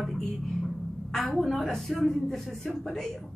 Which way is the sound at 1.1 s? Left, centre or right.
Centre.